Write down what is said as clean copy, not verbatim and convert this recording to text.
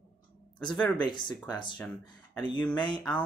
It's a very basic question, and you may